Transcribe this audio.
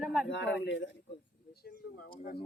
ఆధారం లేదు అని.